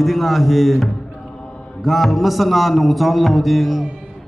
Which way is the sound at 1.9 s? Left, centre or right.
Centre.